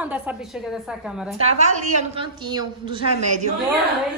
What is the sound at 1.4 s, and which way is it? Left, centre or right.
A woman's voice, right.